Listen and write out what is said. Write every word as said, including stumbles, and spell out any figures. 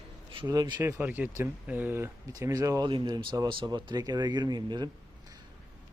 Şurada bir şey fark ettim. Ee, bir temiz hava alayım dedim sabah sabah. Direkt eve girmeyeyim dedim.